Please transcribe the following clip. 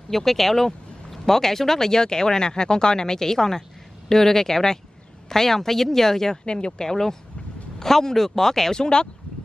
Dục cây kẹo luôn. Bỏ kẹo xuống đất là dơ kẹo rồi nè. Con coi nè, mẹ chỉ con nè. Đưa đưa cây kẹo đây. Thấy không? Thấy dính dơ chưa? Đem dục kẹo luôn. Không được bỏ kẹo xuống đất.